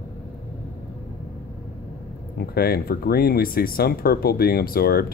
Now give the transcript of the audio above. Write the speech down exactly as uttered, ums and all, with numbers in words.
Okay, and for green we see some purple being absorbed.